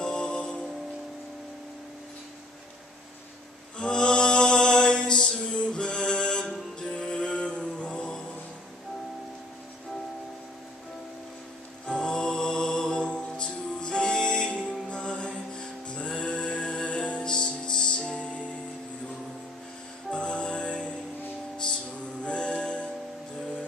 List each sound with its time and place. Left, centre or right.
0.0 s music: centre
3.7 s music: left
11.9 s music: centre
20.1 s music: left
22.2 s music: left